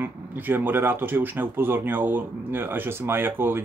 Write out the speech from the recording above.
Že moderátoři už neupozorňují a že se mají jako lidi.